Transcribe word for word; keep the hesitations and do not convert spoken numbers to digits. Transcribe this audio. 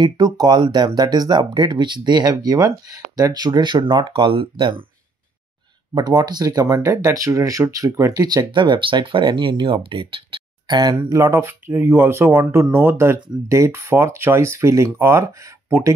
Need to call them. That is the update which they have given, that students should not call them. But what is recommended, that students should frequently check the website for any new update. And lot of you also want to know the date for choice filling or putting.